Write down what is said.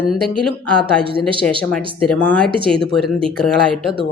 എന്തെങ്കിലും ആ തഹജ്ജുദിന്റെ ശേഷമായിട്ട് സ്ഥിരമായിട്ട് ചെയ്തു പോരുന്ന ദിക്റുകളായിട്ടോ.